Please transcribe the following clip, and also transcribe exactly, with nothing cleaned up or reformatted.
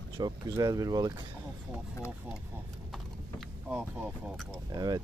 Çok güzel bir balık. Of of of of of. Of of of of. Evet.